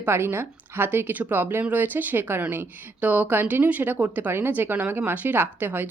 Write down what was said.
পারি না, হাতের কিছু প্রবলেম রয়েছে সে কারণেই। তো কন্টিনিউ সেটা করতে পারি না, যে কারণে আমাকে মাসি রাখতে হয়।